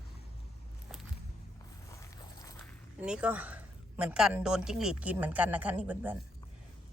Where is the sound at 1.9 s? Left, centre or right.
Centre.